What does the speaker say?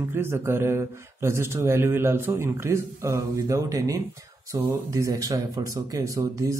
Increase, the resistor value will also increase without any, so these extra efforts. Okay, so these.